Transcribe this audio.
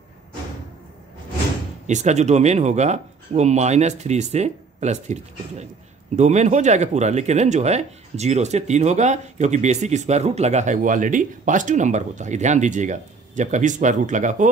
इसका जो डोमेन होगा वो -3 से +3 तक हो जाएगा। डोमेन हो जाएगा पूरा, लेकिन रेंज जो है 0 से 3 होगा, क्योंकि basic square root लगा है वो already positive number होता है। ध्यान दीजिएगा, जब कभी स्क्वायर रूट लगा हो।